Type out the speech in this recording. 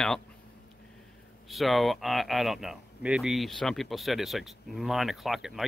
Out. So I don't know. Maybe some people said it's like 9 o'clock at night.